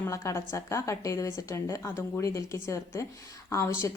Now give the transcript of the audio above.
നമ്മളെ കടച്ചക്ക കട്ട് ചെയ്ത് വെച്ചിട്ടുണ്ട്, അതും കൂടി ഇതിലേക്ക് ചേർത്ത് ആവശ്യത്തിന്.